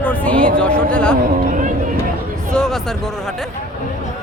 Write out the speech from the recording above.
করছি যশোর জেলার চৌগাছার গরুর হাটে।